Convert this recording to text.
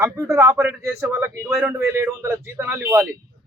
Computer operate చేసే వాళ్ళకి 22,700 జీతనాలు ఇవ్వాలి.